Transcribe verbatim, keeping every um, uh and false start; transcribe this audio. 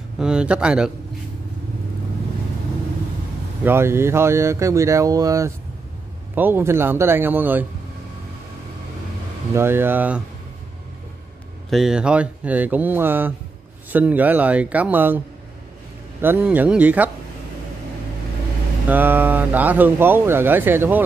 Trách ai được. Rồi vậy thôi, cái video Phố cũng xin làm tới đây nha mọi người. Rồi thì thôi thì cũng xin gửi lời cảm ơn đến những vị khách đã thương Phố và gửi xe cho Phố.